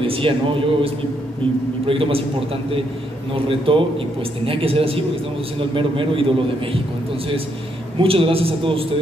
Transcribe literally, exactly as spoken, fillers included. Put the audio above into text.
Decía, no, yo es mi, mi, mi proyecto más importante, nos retó y pues tenía que ser así porque estamos haciendo el mero, mero ídolo de México. Entonces, muchas gracias a todos ustedes.